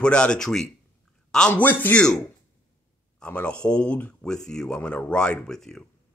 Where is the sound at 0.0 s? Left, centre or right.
Centre.